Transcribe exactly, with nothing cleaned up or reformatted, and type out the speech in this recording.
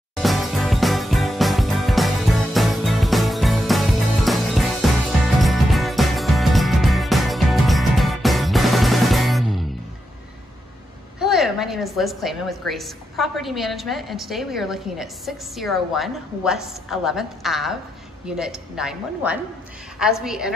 Hello, my name is Liz Clayman with Grace Property Management, and today we are looking at six zero one West eleventh Avenue, Unit nine one one. As we enter